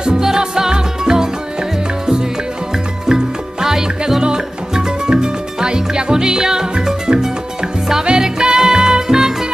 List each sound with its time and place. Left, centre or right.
0.0 s music: centre
3.1 s music: centre
4.2 s salsa music: right
6.7 s music: right